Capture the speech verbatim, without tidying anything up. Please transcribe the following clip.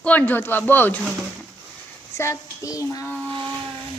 કોણ જોતું? આ બહુ જૂનું છે. શક્તિમાન.